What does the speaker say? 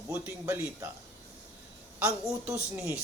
Mabuting Balita. Ang utos ni